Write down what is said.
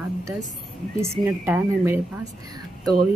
10-20 minute time है मेरे पास, तो अभी।